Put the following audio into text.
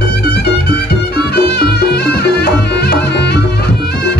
(no speech)